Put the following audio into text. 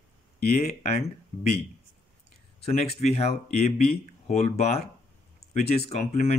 A and B. So next we have AB whole bar, which is complement.